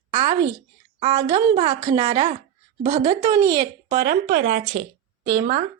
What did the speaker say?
આવી આગમ ભાખનારા ભગતોની એક પરંપરા છે. તેમાં.